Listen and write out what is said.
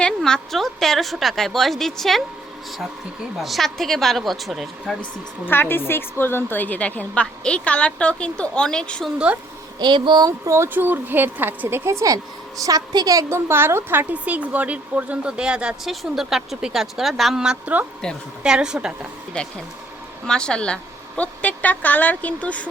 মাত্র 1300 টাকায়। বয়স দিচ্ছেন 7 থেকে 12। 7 থেকে 12 বছরের। 36 পর্যন্ত। 36 পর্যন্ত। এই যে দেখেন, বাহ, এই কালারটাও কিন্তু অনেক সুন্দর এবং প্রচুর ঘের থাকছে, দেখেছেন? 7 থেকে একদম 12, 36 বডির পর্যন্ত দেয়া যাচ্ছে। সুন্দর কাটচুপি কাজ করা, দাম মাত্র 1300 টাকা। 1300 টাকা। দেখেন মাশাল্লাহ, প্রত্যেকটা কালার কিন্তু।